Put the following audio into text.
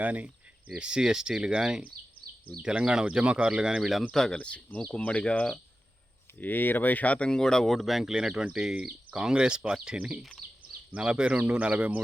కానీ, ఎస్సీ ఎస్టీలు కానీ, తెలంగాణ ఉద్యమకారులు కానీ వీళ్ళంతా కలిసి మూకుమ్మడిగా ఏ 20% కూడా ఓటు బ్యాంక్ లేనటువంటి కాంగ్రెస్ పార్టీని 42, 43.